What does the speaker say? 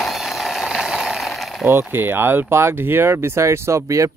Okay, I'll parked here besides of BF.